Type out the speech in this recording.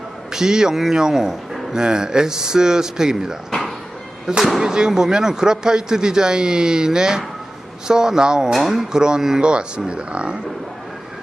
B005 네, S 스펙입니다. 그래서 이게 지금 보면은 graphite 디자인에서 나온 그런 것 같습니다.